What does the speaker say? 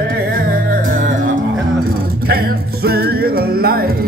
Can't see the light.